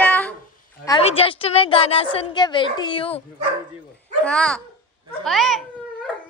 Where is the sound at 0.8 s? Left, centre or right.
Centre.